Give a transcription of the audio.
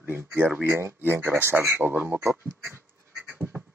Limpiar bien y engrasar todo el motor.